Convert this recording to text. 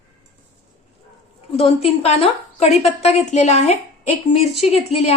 2-3 पानं कढीपत्ता घेतलेला आहे, एक मिरची घेतलेली.